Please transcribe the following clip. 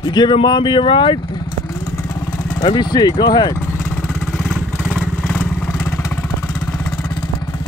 You giving mommy a ride? Let me see. Go ahead.